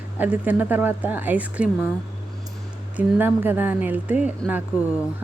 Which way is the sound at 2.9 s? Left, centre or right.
Centre.